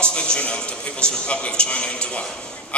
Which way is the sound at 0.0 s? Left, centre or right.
Centre.